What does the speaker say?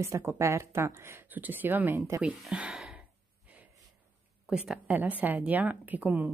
Questa coperta successivamente. Qui questa è la sedia che comunque.